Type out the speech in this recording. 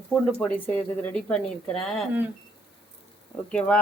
பூண்டு பொடி செய்யறதுக்கு ரெடி பண்ணியிருக்கிறேன். ஓகேவா?